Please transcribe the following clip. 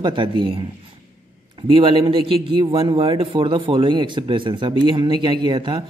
बता दिए हैं। बी वाले में देखिए, give one word for the following expression. अब ये हमने क्या किया था?